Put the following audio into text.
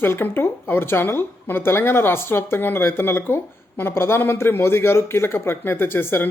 Welcome to our channel. మన తెలంగాణ రాష్ట్ర వ్యాప్తంగా ఉన్న రైతన్నలకు మన ప్రధానమంత్రి మోదీ గారు కీలక ప్రకటన అయితే చేశారండి.